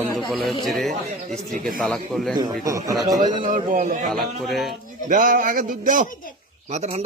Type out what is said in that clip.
গন্ডগোলের জেরে স্ত্রীকে তালাক করলেন লিটন ফরাজি। তালাক করে দাও, আগে দুধ দাও, মাথা ঠান্ডা।